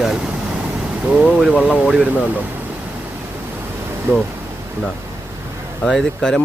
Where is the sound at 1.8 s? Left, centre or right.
Right.